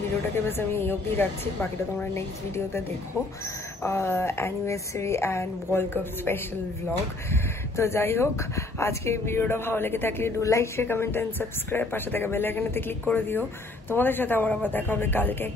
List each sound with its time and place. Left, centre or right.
0.5 s speech: left
3.8 s speech: left